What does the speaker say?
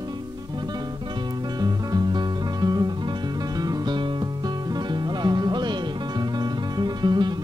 Hola, ole.